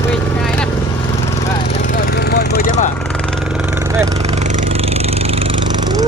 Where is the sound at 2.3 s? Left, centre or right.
Left.